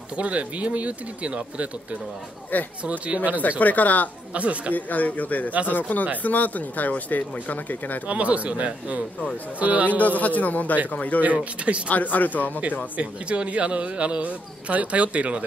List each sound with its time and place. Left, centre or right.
0.2 s speech: right
3.4 s speech: left
4.3 s speech: right
4.7 s speech: left
8.1 s a man's voice: right
9.9 s speech: left
11.3 s speech: right
11.9 s speech: left
12.9 s speech: right